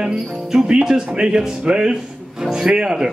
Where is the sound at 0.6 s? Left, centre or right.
Centre.